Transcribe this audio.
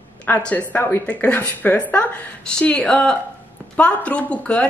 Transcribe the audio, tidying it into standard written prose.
Acesta, uite că l-am și pe ăsta. Și 4 bucăți.